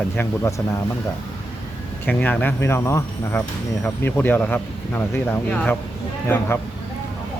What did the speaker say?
แข่งบุญวาสนามันก็ แข่งยากนะพี่น้องเนาะนะครับนี่ครับมีผู้เดียวแหละครับนั่นแหละคืออีหลาอุ๋งอิ๋งครับพี่น้องครับ